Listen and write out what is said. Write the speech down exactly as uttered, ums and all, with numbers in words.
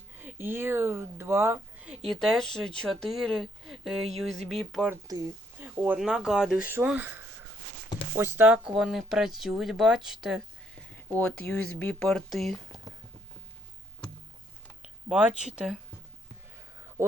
І два, і теж чотири U S B порти. От, нагадую, що ось так вони працюють, бачите? От U S B порти. Бачите?